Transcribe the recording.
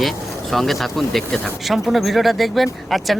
সঙ্গে থাকুন, দেখতে থাকুন। সম্পূর্ণ ভিডিওটা দেখবেন আর।